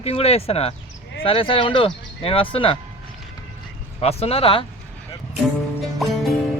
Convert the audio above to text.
కూడా చేస్తానా? సరే సరే ఉండు, నేను వస్తున్నా. వస్తున్నారా?